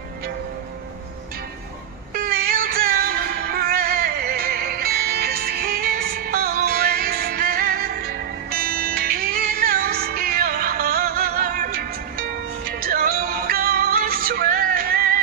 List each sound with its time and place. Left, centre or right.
2.1 s music: right